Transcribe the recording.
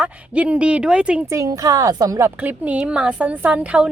ยินดีด้วยจริงๆค่ะสำหรับคลิปนี้มาสั้นๆเท่า